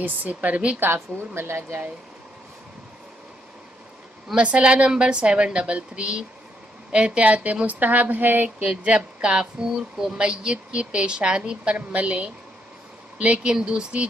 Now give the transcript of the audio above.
हिस्से पर भी काफूर मला जाए। मसला नंबर 733। एहतियात मुस्तहब है कि जब काफूर को मैयत की पेशानी पर मलें, लेकिन दूसरी।